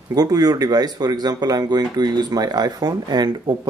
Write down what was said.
Go to your device. For example, I'm going to use my iPhone and open